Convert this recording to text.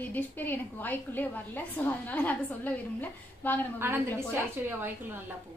Dish பேர் எனக்கு வாய்க்குள்ளே வரல. ஸோ அதனால நான் அதை சொல்ல விரும்பல. வாங்க நம்ம ஆனா அந்த டிஷ் ஐஸ்வர்யா வாய்க்குள்ள நல்லா போகும்.